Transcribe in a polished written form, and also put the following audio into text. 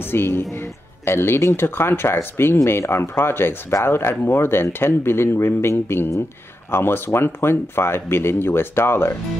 And leading to contracts being made on projects valued at more than 10 billion renminbi, almost 1.5 billion US dollar.